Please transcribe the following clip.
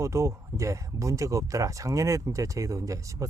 이제 문제가 없더라. 작년에 이제 저희도 이제 심었.